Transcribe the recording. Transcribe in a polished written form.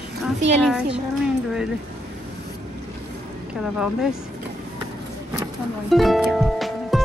Ah, sim, ali em cima. É lindo ele. Quer levar um desse? Tá bom, então.